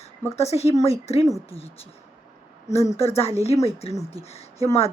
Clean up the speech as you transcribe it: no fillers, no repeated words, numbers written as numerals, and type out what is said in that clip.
मग तसं ही मैत्रीण होती हिची, नंतर झालेली मैत्रीण होती. हे.